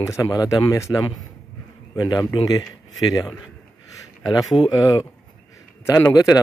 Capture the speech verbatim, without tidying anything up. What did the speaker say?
Ngasa wanadamu Islamu wenda mdunge Firauna. Alafu uh, tano ngete.